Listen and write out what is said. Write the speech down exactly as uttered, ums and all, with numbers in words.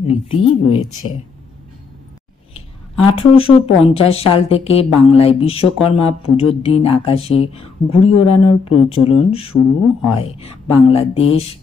রীতি রয়েছে। আঠেরোশো পঞ্চাশ সাল থেকে বাংলায় বিশ্বকর্মা পুজোর দিন আকাশে ঘুড়ি ওড়ানোর প্রচলন শুরু হয়। বাংলাদেশ।